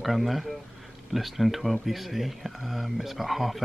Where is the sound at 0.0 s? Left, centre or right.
Centre.